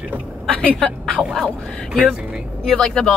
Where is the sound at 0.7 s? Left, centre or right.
Centre.